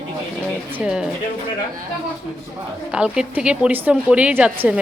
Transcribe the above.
আচ্ছা, কালকের থেকে পরিশ্রম করেই যাচ্ছে।